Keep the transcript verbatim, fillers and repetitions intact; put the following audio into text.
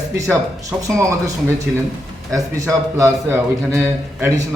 SP সাহেব সবসময় আমাদের সঙ্গে ছিলেন। এসপি সাহেব প্লাস ওইখানে অ্যাডিশনাল।